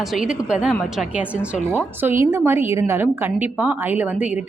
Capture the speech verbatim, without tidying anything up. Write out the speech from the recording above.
So இதுக்கு பேர் தான் நம்ம ட்ரக்கியாசிஸ்ன்னு சொல்லுவோம். ஸோ இந்த மாதிரி இருந்தாலும் கண்டிப்பாக ஐயில் வந்து இரிட்டேஷன்.